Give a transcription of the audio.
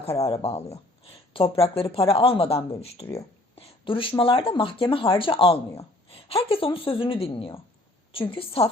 Karara bağlıyor. Toprakları para almadan bölüştürüyor. Duruşmalarda mahkeme harcı almıyor. Herkes onun sözünü dinliyor. Çünkü saf.